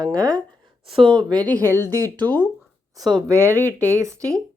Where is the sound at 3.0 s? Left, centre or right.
Right.